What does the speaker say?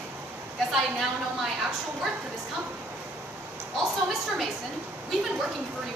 Guess I now know my actual worth to this company. Also, Mr. Mason, we've been working for you.